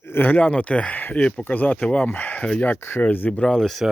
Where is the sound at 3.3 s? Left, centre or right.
Left.